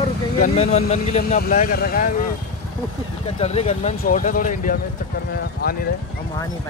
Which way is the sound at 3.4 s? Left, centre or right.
Left.